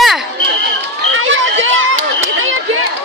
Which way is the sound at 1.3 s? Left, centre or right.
Right.